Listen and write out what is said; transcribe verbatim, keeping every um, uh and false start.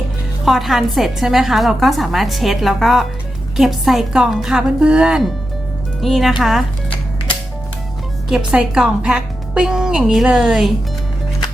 พอทานเสร็จใช่ไหมคะ เราก็สามารถเช็ดแล้วก็เก็บใส่กล่องค่ะเพื่อนๆ นี่นะคะ เก็บใส่กล่องแพ็คปิ้งอย่างนี้เลย